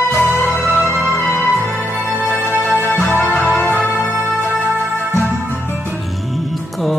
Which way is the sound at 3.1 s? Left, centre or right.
Left.